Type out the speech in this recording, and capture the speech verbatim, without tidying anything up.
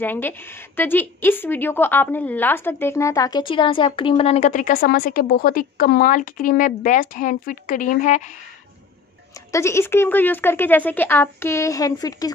जाएंगे। तो जी इस वीडियो को आपने लास्ट तक देखना है ताकि अच्छी तरह से आप क्रीम बनाने का तरीका समझ सके। बहुत ही कमाल की क्रीम है, best hand fit cream है। तो जी इस क्रीम को यूज़ करके जैसे कि आपके हैंड फिट की।